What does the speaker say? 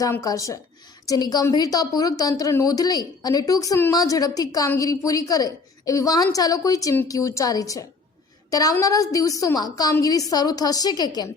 જામ કરશે, જેની ગંભીરતાપૂર્વક તંત્ર નોંધ લઈ અને ટૂંક સમયમાં ઝડપથી કામગીરી પૂરી કરે એવી વાહન ચાલકોએ ચીમકી ઉચ્ચારી છે. ત્યારે આવનારા દિવસોમાં કામગીરી શરૂ થશે કે કેમ?